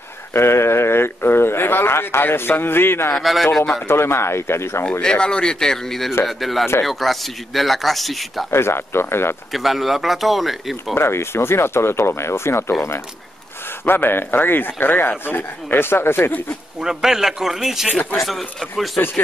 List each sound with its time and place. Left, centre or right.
0.3 s speech: left
3.2 s speech: centre
3.5 s speech: centre
3.8 s speech: left
5.0 s speech: centre
8.5 s speech: left
9.5 s speech: centre
11.0 s speech: left
13.8 s speech: left
16.8 s speech: centre